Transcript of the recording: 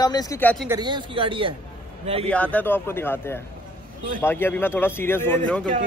हमने इसकी कैचिंग करी है, उसकी गाड़ी है, अभी आता है तो आपको दिखाते हैं। बाकी अभी मैं थोड़ा सीरियस जोन में हूँ क्योंकि।